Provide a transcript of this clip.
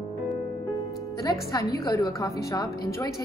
The next time you go to a coffee shop, enjoy taking